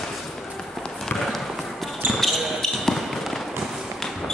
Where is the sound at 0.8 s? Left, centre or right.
Centre.